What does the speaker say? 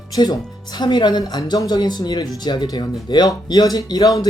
최종 3위라는 안정적인 순위를 유지하게 되었는데요. 이어진 2라운드.